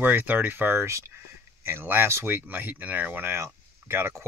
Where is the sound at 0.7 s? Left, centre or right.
Right.